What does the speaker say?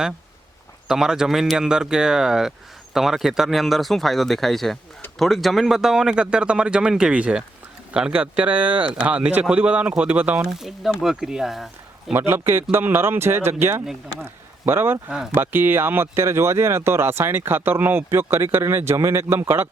તમારા જમીનની અંદર કે તમારા ખેતરની અંદર શું ફાયદો દેખાય છે? થોડીક જમીન બતાવો ને કે અત્યારે તમારી જમીન કેવી છે, કારણ કે અત્યારે, હા, નીચે ખોદી બતાવો ને, ખોદી બતાવો ને. એકદમ બકરી આ. મતલબ કે એકદમ નરમ છે જગ્યા. એકદમ, હા. બરાબર. હા. બાકી આમ અત્યારે જોવા જઈએ ને તો રાસાયણિક ખાતરનો ઉપયોગ કરી કરીને જમીન એકદમ કડક.